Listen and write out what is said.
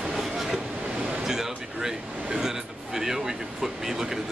Dude, that'll be great. And then in the video, we can put me looking at